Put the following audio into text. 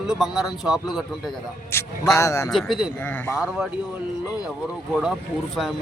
బంగారం షాపులు గట్టు ఉంటాయి కదా. కాదన్నా. చెప్పేది మార్వాడి వాళ్ళు ఎవరు కూడా పూర్ ఫ్యామిలీ.